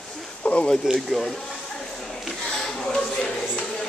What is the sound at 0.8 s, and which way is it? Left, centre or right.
Speech, centre.